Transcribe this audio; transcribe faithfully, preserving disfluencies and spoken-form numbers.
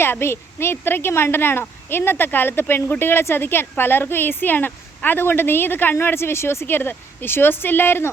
അഭി, നീ ഇത്രയ്ക്ക് മണ്ടനാണോ? ഇന്നത്തെ കാലത്ത് പെൺകുട്ടികളെ ചതിക്കാൻ പലർക്കും ഈസിയാണ്. അതുകൊണ്ട് നീ ഇത് കണ്ണുടച്ച് വിശ്വസിക്കരുത്. വിശ്വസിച്ചില്ലായിരുന്നു.